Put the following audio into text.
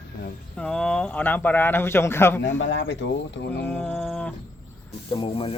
ครับ อ๋อเอาน้ำปลาร้านะผู้ชมครับ น้ำปลาร้าไปถูถูนม อ๋อ จมูกมัน